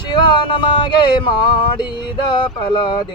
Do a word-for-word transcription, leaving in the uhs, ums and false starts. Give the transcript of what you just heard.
ಶಿವ ನಮಗೆ ಮಾಡಿದ ಫಲದಿಂದ.